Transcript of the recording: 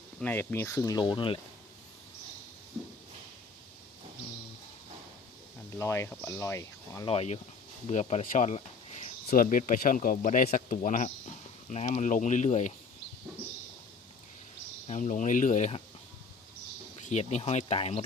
น่าจะมีครึ่งโลนั่นแหละ อร่อยครับ อร่อย ของอร่อยอยู่ เบื่อปลาช่อนละ ส่วนเบ็ดปลาช่อนก็บ่ได้สักตั๋วนะครับ น้ำมันลงเรื่อยๆ น้ำลงเรื่อยๆ เลยครับ เขียดนี่ห้อยต๋ายหมด